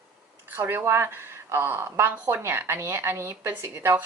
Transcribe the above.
เขาเรียกว่าบางคนเนี่ย อันนี้เป็นสิ่งที่แต้ว